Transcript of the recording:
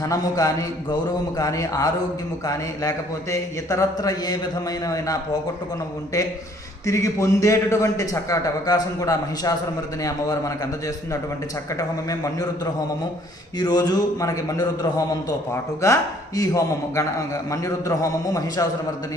ధనము కానీ, గౌరవము కానీ, ఆరోగ్యము కానీ, లేకపోతే ఇతరత్ర ఏ విధమైన పోగొట్టుకుని ఉంటే తిరిగి పొందేటటువంటి చక్కటి అవకాశం కూడా మహిషాసురమర్దిని అమ్మవారు మనకు అందజేస్తుంది. అటువంటి చక్కటి హోమమే మన్యురుద్ర హోమము. ఈరోజు మనకి మన్యురుద్ర హోమంతో పాటుగా ఈ హోమము మన్యురుద్ర హోమము, మహిషాసురమర్దిని.